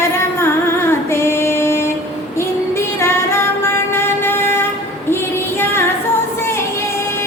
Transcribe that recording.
ಮಾತೆ, ಇಂದಿರ ರಮಣನ ಹಿರಿಯ ಸೊಸೆಯೇ.